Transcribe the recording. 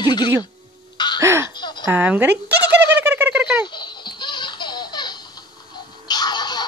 Get it, get it, get it. I'm gonna get it, get it, get it, get it, get it, get it.